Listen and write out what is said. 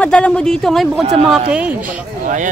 Dala mo dito ngayon bukod sa mga cage. Ayan.